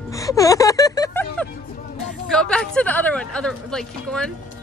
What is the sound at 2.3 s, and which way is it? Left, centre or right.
Speech, centre.